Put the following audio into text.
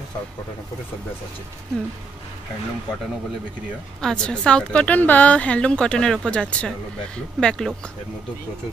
South কটনের উপরে Sabyasachi. Handloom কটনও বলে বিক্রি হয়। আচ্ছা, সাউথ কটন বা হ্যান্ডলুম কটনের ওপর যাচ্ছে। হলো back look. Back look. এর মধ্যে প্রচুর।